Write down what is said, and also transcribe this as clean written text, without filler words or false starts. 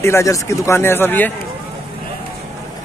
Fertilisers की दुकानें ऐसा भी है।